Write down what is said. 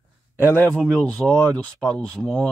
Elevo meus olhos para os montes.